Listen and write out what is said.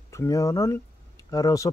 두면은 알아서.